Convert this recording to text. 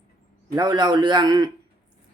ลาวเล่าเรื่อง